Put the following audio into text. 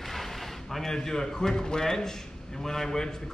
I'm going to do a quick wedge, and when I wedge the